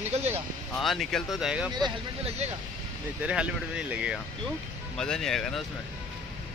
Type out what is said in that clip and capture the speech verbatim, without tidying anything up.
निकल जाएगा? हाँ निकल तो जाएगा। मेरे हेलमेट में लगेगा? नहीं, तेरे हेलमेट में नहीं लगेगा। क्यों? मज़ा नहीं आएगा ना उसमें।